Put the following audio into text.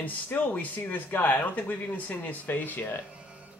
And still we see this guy. I don't think we've even seen his face yet.